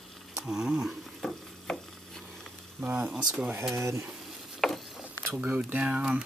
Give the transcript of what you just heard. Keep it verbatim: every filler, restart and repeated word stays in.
I don't know. But let's go ahead. This will go down.